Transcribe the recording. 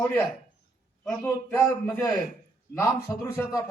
आहे, परंतु त्या म्हणजे नाम सदृशाचा.